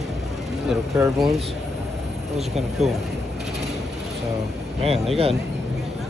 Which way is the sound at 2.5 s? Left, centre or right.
Centre.